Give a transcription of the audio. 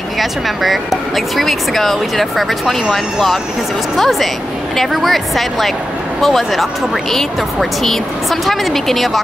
You guys remember, like 3 weeks ago, we did a Forever 21 vlog because it was closing. And everywhere it said like, what was it, October 8th or 14th? Sometime in the beginning of